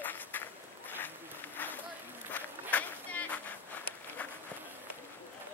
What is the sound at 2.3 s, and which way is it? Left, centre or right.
Run, left.